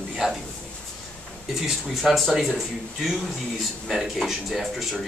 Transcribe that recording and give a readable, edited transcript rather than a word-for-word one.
Be happy with me. We found studies that if you do these medications after surgery,